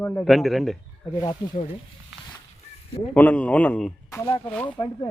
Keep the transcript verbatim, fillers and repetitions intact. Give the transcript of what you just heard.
రండి రండి. అది రత్నం చూడు. ఉన్నాను ఉన్నాను. పొలాకరు పండిపోయింది.